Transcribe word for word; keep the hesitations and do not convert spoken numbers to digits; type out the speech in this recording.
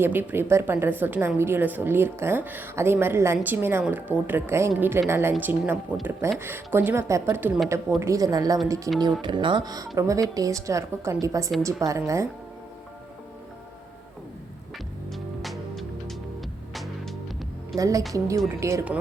எப்படி ப்ரிப்பேர் பண்ணுறது சொல்லிட்டு நான் வீடியோவில் சொல்லியிருக்கேன். அதே மாதிரி லஞ்சுமே நான் உங்களுக்கு போட்டிருக்கேன். எங்கள் வீட்டில் என்ன லஞ்சுன்னு நான் போட்டிருப்பேன். கொஞ்சமாக பெப்பர் தூள் மட்டும் போட்டுட்டு இதை நல்லா வந்து கிண்டி விட்டுடலாம். ரொம்பவே டேஸ்ட்டாக இருக்கும். கண்டிப்பாக செஞ்சு பாருங்கள். நல்லா கிண்டி விட்டுட்டே இருக்கணும்.